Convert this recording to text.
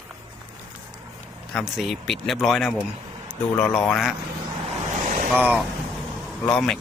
ทำสีปิดเรียบร้อยนะครับผม ดูรอๆนะฮะ ก็ ล้อแม็ก